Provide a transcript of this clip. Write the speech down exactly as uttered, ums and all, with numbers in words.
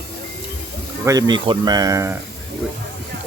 ก็จะมีคนมา